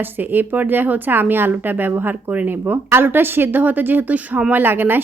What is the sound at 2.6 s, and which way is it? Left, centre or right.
A woman's voice, right.